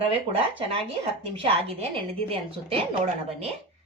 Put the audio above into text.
ರವೆ ಕೂಡ ಚೆನ್ನಾಗಿ 10 ನಿಮಿಷ ಆಗಿದೆ, ನೆನೆದಿದೆ ಅನ್ಸುತ್ತೆ. ನೋಡೋಣ ಬನ್ನಿ.